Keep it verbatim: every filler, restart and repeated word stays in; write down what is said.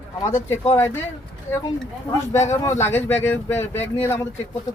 আমাদের চেক করার রাইট নেই। এরকম টুরিস্ট ব্যাগের লাগেজ ব্যাগের ব্যাগ নিয়ে এলে আমাদের চেক করতে।